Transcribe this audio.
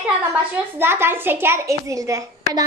Tekrardan başlıyoruz. Zaten şeker ezildi.